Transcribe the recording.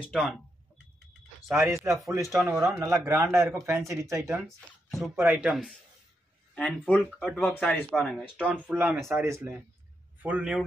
Stone சாரீஸில் full stone வரும். நல்லா கிராண்டாக இருக்கும். Fancy rich items, super items and full cut work sarees பாருங்கள். ஸ்டோன் ஃபுல்லாமே சாரீஸில் ஃபுல் நியூ.